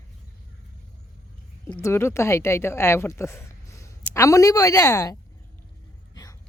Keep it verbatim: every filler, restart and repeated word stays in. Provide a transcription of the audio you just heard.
দূর তো হাইটা হাইটা আয়া পড়তেছে। আমু নিব এটা।